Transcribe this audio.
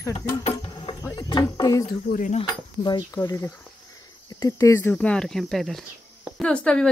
करती हूँ। और इतनी तेज़ धूप हो रही है ना, बाइक गाड़ी देखो इतनी तेज़ धूप में आ रखे हैं पैदल। दोस्तों अभी।